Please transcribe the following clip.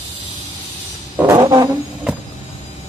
(no speech)